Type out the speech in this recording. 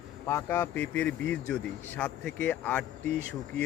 পাকা পেঁপের বীজ যদি 7 থেকে 8টি শুকিয়ে।